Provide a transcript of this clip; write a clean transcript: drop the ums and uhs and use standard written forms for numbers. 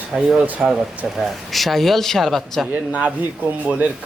শাহিওয়াল ষাঁড় বাচ্চা ভাইয়া। শাহিওয়াল ষাঁড় বাচ্চা। এর নাভি কম্বলের।